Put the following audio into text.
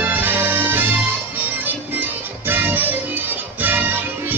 (no speech)